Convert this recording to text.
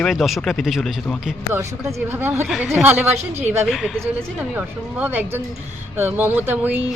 এবারে দর্শকরা পেতে চলেছে তোমাকে। দর্শকরা যেভাবে আমাকে পেতে ভালোবাসেন সেইভাবেই পেতে চলেছেন। আমি অসম্ভব একজন মমতাময়ী।